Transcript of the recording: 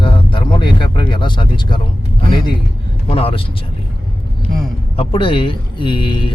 ధర్మంలో ఏకాభిప్రాయం ఎలా సాధించగలం అనేది మనం ఆలోచించాలి. అప్పుడే ఈ